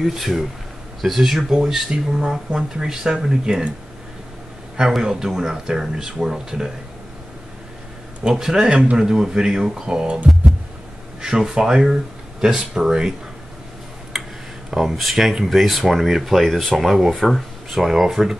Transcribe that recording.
YouTube. This is your boy Steven Rock 137 again. How are we all doing out there in this world today? Well, today I'm going to do a video called Shofire Desperate. Skank and Bass wanted me to play this on my woofer, so I offered to